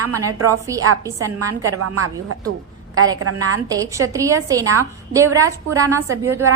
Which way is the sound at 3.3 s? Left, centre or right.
Centre.